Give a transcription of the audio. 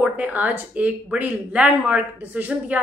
Court ने आज एक बड़ी लैंडमार्क डिसीजन दिया।